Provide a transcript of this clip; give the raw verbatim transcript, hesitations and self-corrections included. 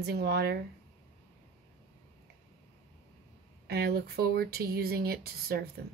Water, and I look forward to using it to serve them.